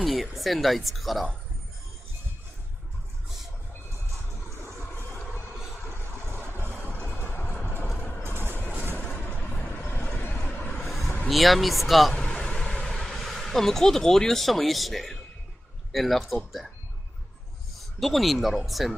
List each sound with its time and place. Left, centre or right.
0.0 s speech: centre
6.5 s vehicle: left
6.9 s vehicle: left
8.9 s vehicle: left
10.4 s a sound: left
11.2 s speech: centre
12.1 s vehicle: centre
12.9 s speech: centre
18.0 s speech: centre